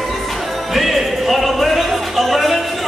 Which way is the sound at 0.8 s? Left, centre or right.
Centre.